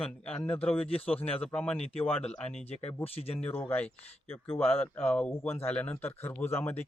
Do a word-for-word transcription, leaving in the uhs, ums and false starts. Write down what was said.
अन्नद्रव्य जे शोषण्याचं प्रमाण आहे ते वाढेल आणि जे काही बुरशीजन्य रोग आहे किंवा उगवण झाल्यानंतर खरबुजामध्ये.